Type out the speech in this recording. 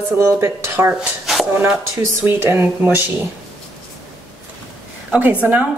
It's a little bit tart, so not too sweet and mushy. Okay, so now I'm